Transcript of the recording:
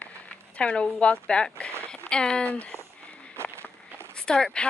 Time to walk back and start packing.